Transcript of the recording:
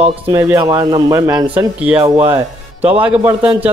Box में भी हमारा नंबर मेंशन किया हुआ है। तो अब आगे बढ़ते हैं।